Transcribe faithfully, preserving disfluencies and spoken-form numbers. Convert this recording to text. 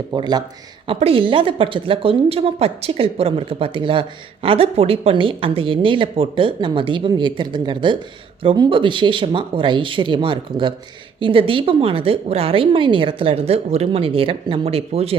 போடலாம். அப்படி இல்லாத பட்சத்தில் கொஞ்சமாக பச்சை கற்பூரம் இருக்குது பார்த்தீங்களா, அதை பொடி பண்ணி அந்த எண்ணெயில் போட்டு நம்ம தீபம் ஏற்றுறதுங்கிறது ரொம்ப விசேஷமாக ஒரு ஐஸ்வர்யமாக இருக்குங்க. இந்த தீபமானது ஒரு அரை மணி நேரத்திலிருந்து ஒரு மணி நேரம் நம்முடைய பூஜை.